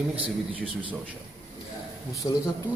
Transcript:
Seguiteci sui social. Un saluto a tutti.